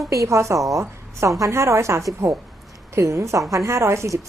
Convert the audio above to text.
ปี พ.ศ. 2536 ถึง 2542